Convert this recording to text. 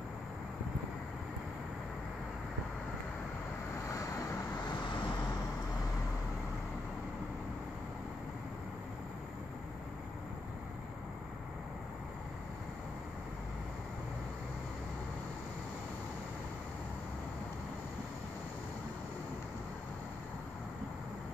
(no speech)